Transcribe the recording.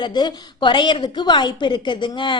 குறையறதுக்கு வாய்ப்பு இருக்குதுங்க.